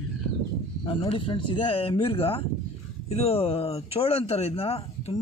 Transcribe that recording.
ನೋಡಿ ಫ್ರೆಂಡ್ಸ್, ಇದೆ ಮಿರ್ಗ. ಇದು ಚೋಳ ಅಂತಾರೆ ಇದನ್ನ. ತುಂಬ.